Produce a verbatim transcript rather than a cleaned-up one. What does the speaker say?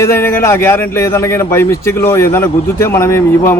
ఏదైనా కానీ ఆ గ్యారెంటీలో ఏదైనా కానీ బై మిస్టేక్లో ఏదైనా గుద్దుతే మనం ఏమి ఇవ్వము.